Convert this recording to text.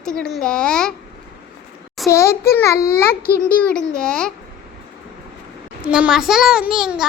சேர்த்துக்கிடுங்க. சேர்த்து நல்லா கிண்டி விடுங்க. இந்த மசாலா வந்து எங்கள்